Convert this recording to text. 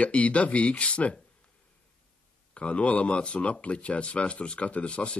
Ida Vīksne. Kā nolamāts un appliķēts vēstures katedras.